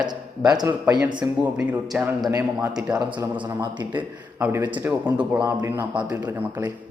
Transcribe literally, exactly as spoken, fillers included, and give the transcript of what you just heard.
Bachelor பையன் சிம்பு அப்படிங்கிற ஒரு சேனல் இந்த நேமை மாற்றிட்டு, அறம் சிலம்பரசனை மாற்றிட்டு அப்படி வச்சுட்டு கொண்டு போகலாம் அப்படின்னு நான் பார்த்துக்கிட்டு இருக்கேன் மக்களே.